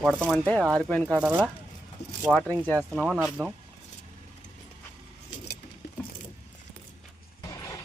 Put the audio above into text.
కొడతామంటే ఆరిపోయిన కాడల్లా వాటరింగ్ చేస్తున్నాం అని అర్థం.